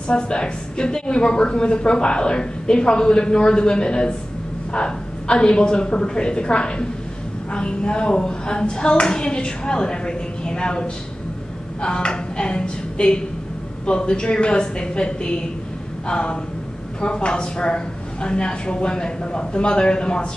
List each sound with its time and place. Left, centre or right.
0.1 s a woman's voice: left